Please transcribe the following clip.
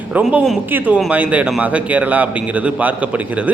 ரொம்பவும் முக்கியத்துவம் வாய்ந்த இடமாக கேரளா அப்படிங்கிறது பார்க்கப்படுகிறது.